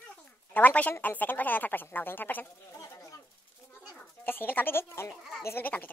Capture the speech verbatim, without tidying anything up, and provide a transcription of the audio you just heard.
The one person and second person and third person. Now doing third person. Just he will complete it and this will be completed.